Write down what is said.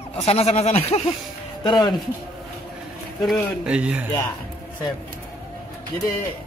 Sana sana sana. Turun. Turun. Iya. Ya, sip. Jadi.